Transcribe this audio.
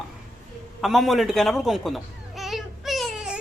అమ్మమ్మ వాళ్ళ ఇంటికి అయినప్పుడు కొనుక్కుందాం.